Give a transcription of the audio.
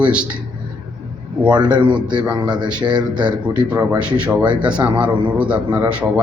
Request, ওয়ার্ল্ডের মধ্যে বাংলাদেশের 1.5 কোটি প্রবাসী সবার কাছে আমার অনুরোধ, আপনারা সবাই।